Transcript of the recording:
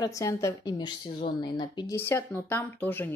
и межсезонный на 50%, но там тоже не.